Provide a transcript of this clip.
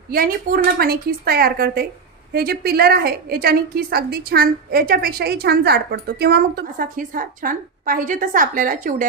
यांनी पूर्णपणे खीस तयार करते. हे जे पिलर आहे याच्याने खीस अगदी छान, याच्यापेक्षाही छान जाड पडतो किंवा मग तो असा खीस हा छान पाहिजे तसा आपल्याला चिवड्या.